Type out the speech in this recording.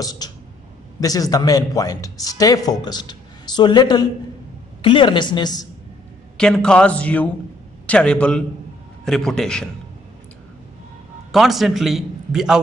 This is the main point. Stay focused. So little carelessness can cause you terrible reputation. Constantly be